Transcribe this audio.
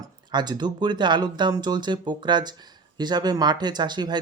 আজ ধূপগুড়িতে আলুর দাম চলছে পোখরাজ হিসাবে মাঠে চাষি ভাই।